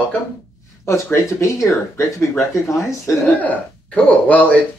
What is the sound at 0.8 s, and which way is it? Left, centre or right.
Speech, left.